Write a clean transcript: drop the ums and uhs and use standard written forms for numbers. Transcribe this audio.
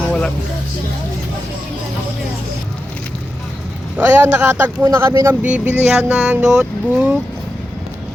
Wala. So ayan, nakatagpo na kami ng bibilihan ng notebook.